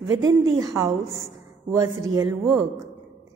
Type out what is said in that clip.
Within the house was real work.